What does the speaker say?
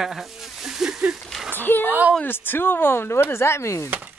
Oh, there's two of them. What does that mean?